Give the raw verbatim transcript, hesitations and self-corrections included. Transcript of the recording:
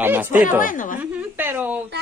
Mastito. Bueno, va. Ujú, pero...